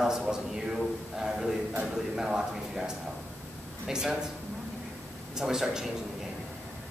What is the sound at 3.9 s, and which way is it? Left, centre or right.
Speech, centre.